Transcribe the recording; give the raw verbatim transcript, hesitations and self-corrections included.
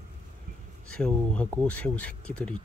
새우하고 새우 새끼들이.